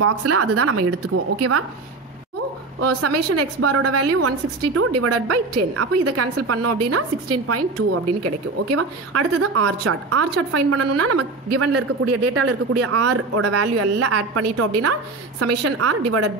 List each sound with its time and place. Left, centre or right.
0.0 s a woman's voice: right
2.8 s a woman's voice: right